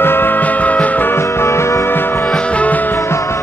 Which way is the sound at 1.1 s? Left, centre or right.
Left.